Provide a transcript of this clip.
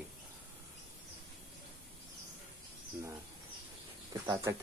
Nah, kita cek.